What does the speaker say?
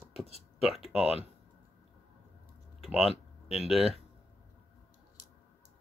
Put this back on. Come on, in there.